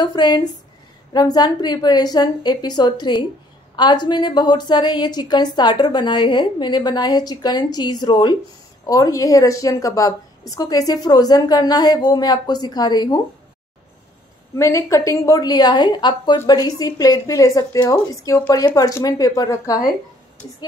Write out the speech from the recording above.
Friends, Ramzan preparation episode 3। आज मैंने बहुत सारे ये चिकन स्टार्टर बनाए हैं। मैंने बनाए हैं chicken and cheese role और ये है रशियन कबाब। इसको कैसे फ्रोज़न करना है वो मैं आपको सिखा रही हूँ। मैंने कटिंग बोर्ड लिया है, आप कोई बड़ी सी प्लेट भी ले सकते हो। इसके ऊपर ये पार्चमेंट पेपर रखा है। इसके